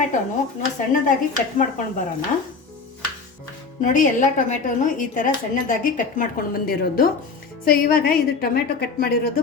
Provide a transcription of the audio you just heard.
ಟೊಮೆಟೊನು ನಾವು ಸಣ್ಣದಾಗಿ ಕಟ್ ಮಾಡ್ಕೊಂಡು ಬರೋಣ. ನೋಡಿ, ಎಲ್ಲ ಟೊಮೆಟೊನು ಈ ಥರ ಸಣ್ಣದಾಗಿ ಕಟ್ ಮಾಡ್ಕೊಂಡು ಬಂದಿರೋದು. ಸೊ ಇವಾಗ ಇದು ಟೊಮೆಟೊ ಕಟ್ ಮಾಡಿರೋದು.